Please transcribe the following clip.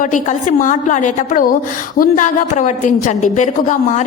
కలిసి మాట్లాడేటప్పుడు హుందాగా ప్రవర్తించండి. బెరుకుగా మారి.